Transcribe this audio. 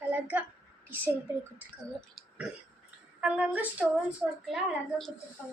அழகாக டிசைன் பண்ணி கொடுத்துருக்காங்க. அங்கங்கே ஸ்டோன்ஸ் ஒர்க்லாம் அழகாக கொடுத்துருப்பாங்க.